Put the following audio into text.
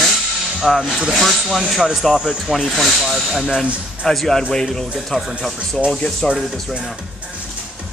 For the first one, try to stop at 20, 25, and then as you add weight, it'll get tougher and tougher. So I'll get started with this right now.